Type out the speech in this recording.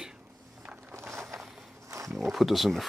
And we'll put this in the